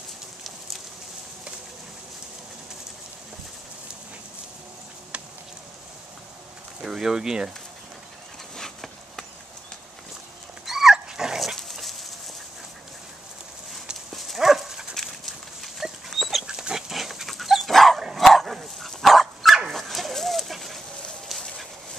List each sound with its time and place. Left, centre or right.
6.8 s speech: centre
8.5 s a sound: centre
10.6 s dog: centre
11.3 s dog: centre
14.1 s dog: centre
15.0 s dog: centre
16.4 s dog: centre
19.7 s goat: centre
21.3 s a sound: centre